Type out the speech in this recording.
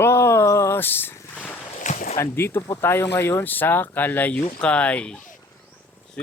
Boss! Andito po tayo ngayon sa Kalayukay.